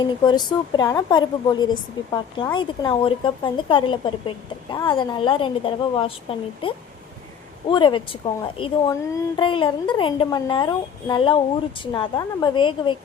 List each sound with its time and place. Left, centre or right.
0.0 s a woman's voice: centre